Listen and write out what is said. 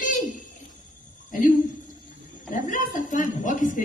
Elle est où? La voilà, sa femme. Oh, qu'est-ce qu'elle